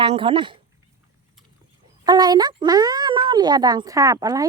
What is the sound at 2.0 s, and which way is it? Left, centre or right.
Speech, centre.